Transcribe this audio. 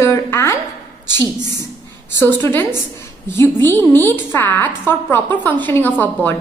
And cheese. So students, we need fat for proper functioning of our body.